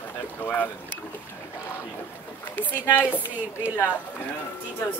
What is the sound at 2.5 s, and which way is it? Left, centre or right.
Speech, left.